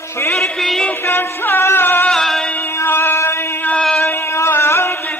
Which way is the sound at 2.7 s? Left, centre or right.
Left.